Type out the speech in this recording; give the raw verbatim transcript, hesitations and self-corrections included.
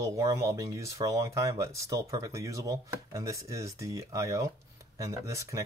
Warm while being used for a long time, but still perfectly usable. And this is the I O, and this connects.